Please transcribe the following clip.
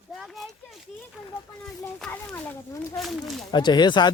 तेव्हा घ्यायची होती, पण पप्पांना म्हटलं हे साधे मला घेत म्हणून सोडून दिलं. अच्छा, हे साधे.